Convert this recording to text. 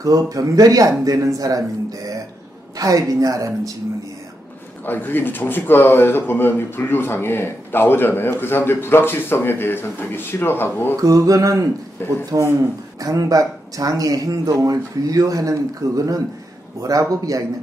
그 변별이 안 되는 사람인데 타입이냐라는 질문이에요. 아니, 그게 이제 정신과에서 보면 이 분류상에 나오잖아요. 그 사람들의 불확실성에 대해서는 되게 싫어하고. 그거는 보통 강박 장애 행동을 분류하는 그거는 뭐라고 이야기냐.